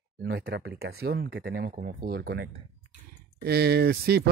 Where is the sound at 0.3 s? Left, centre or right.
Right.